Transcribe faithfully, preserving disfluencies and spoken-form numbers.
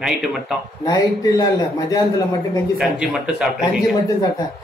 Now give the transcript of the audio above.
Night மட்டும்? நைட்டுலாம் இல்லை, மத்தியானத்துல மட்டும் கஞ்சி கஞ்சி மட்டும் சாப்பிட்ருக்கீங்க. கஞ்சி மட்டும் சாப்பிட்டேன்.